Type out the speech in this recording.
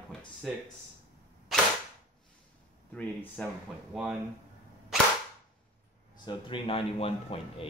387.1, so 391.8.